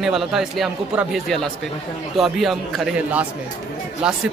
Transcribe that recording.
वाला था, इसलिए हमको पूरा भेज दिया लास्ट पे। तो अभी हम खड़े हैं लास्ट में, लास्ट से।